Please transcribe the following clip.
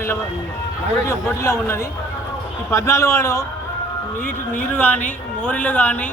పోటీలో ఉన్నది. ఈ 14 వార్డు నీరు కానీ మోరీలు కానీ.